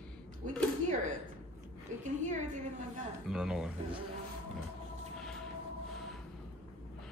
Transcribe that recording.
We can hear it. We can hear it even like that. No. Yeah.